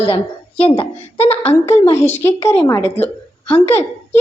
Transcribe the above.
ಎಂದ. ತನ್ನ ಅಂಕಲ್ ಮಹೇಶ್ಗೆ ಕರೆ ಮಾಡಿದ್ಲು. ಅಂಕಲ್.